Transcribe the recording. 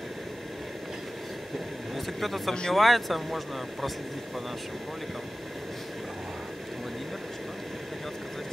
Если кто-то сомневается, можно проследить по нашим роликам. Владимир, что ты хотел сказать?